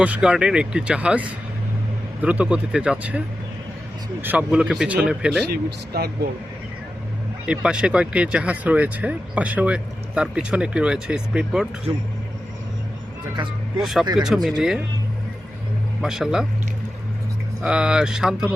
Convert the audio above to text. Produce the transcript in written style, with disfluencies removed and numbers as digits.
কোস্টগার্ডের একটি জাহাজ দ্রুত গতিতে যাচ্ছে, সবগুলোকে পেছনে ফেলে। এই পাশে কয়েকটি জাহাজ রয়েছে, পাশেও তার পিছনে একটি রয়েছে স্পিডবোট। সবকিছু মিলিয়ে মাশাআল্লাহ শান্ত।